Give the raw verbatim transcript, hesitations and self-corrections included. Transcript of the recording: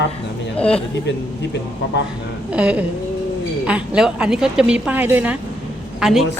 บนะไม่ยังที่เป็นที่เป็นปั๊บปั๊บนะ เออเอออ่ะแล้วอันนี้ก็จะมีป้ายด้วยนะ อันนี้